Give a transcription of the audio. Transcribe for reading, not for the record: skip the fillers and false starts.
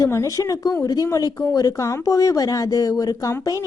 மனுஷனுக்கும் உறுதிமொழிக்கும் ஒரு காம்போவே வராது. ஒரு கம்பைன்.